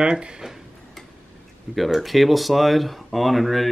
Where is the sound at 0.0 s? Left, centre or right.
Right.